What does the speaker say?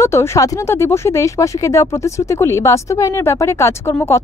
মূলত স্বাধীনতা দিবসে দেশবাসীকে দেওয়া প্রতিশ্রুতিগুলি বাস্তবায়নের ব্যাপারে কাজকর্ম।